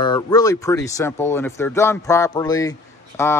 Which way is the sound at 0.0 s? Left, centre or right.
Centre.